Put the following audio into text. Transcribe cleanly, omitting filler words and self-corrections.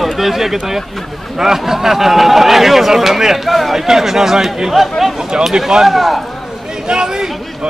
Yo decía que traías Quilmes. Dije que sorprendía. ¿Hay Quilmes? No, no hay Quilmes. El chabón dijo antes.